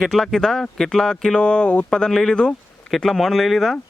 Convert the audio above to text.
કેટલા કીધા? કેટલા કિલો ઉત્પાદન લઈ લીધું? કેટલા મણ લઈ લીધા?